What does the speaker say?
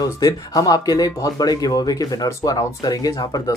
उस दिन हम आपके लिए एक बहुत बड़े गिव अवे के विनर्स को अनाउंस करेंगे, जहां पर 10